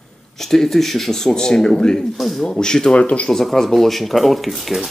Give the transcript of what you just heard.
4607 рублей. Пойдет. Учитывая то, что заказ был очень короткий, как я